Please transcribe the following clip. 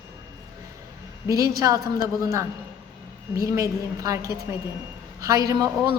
Bilinçaltımda bulunan, bilmediğim, fark etmediğim, hayrıma olmayan